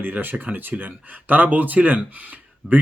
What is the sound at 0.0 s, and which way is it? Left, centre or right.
Speech, right.